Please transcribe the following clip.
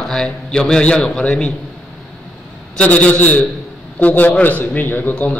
开，有没有一样有 Play Me？这个就是 Google Earth 里面有一个功能。